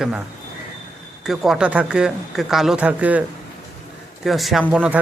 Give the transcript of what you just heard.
না, কেউ কটা থাকে, কেউ কালো থাকে, কেউ শ্যামবর্ণ থাকে।